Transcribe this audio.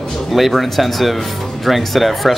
Labor-intensive drinks that have fresh